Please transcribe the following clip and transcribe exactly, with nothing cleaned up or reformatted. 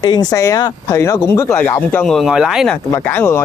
Yên xe thì nó cũng rất là rộng cho người ngồi lái nè và cả người ngồi.